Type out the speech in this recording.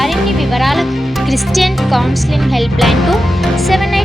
మరిన్ని వివరాలకు Christian counselling help లైన్కు 78.